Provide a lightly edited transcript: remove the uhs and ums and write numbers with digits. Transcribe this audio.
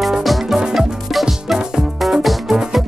(no speech)